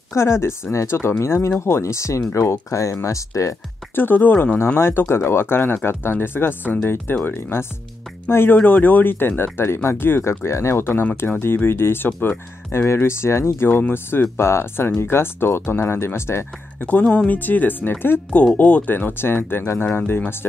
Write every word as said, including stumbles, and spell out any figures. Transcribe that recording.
からですね、ちょっと南の方に進路を変えまして、ちょっと道路の名前とかがわからなかったんですが、進んでいっております。まあいろいろ料理店だったり、まあ牛角やね、大人向けのディーブイディーショップ、ウエルシアに業務スーパー、さらにガストと並んでいまして、この道ですね、結構大手のチェーン店が並んでいまして、